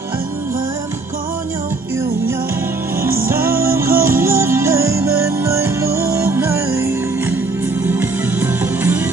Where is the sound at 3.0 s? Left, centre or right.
Right.